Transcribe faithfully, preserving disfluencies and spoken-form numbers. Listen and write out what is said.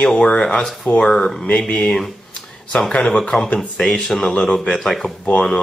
Or ask for maybe some kind of a compensation a little bit, like a bonus.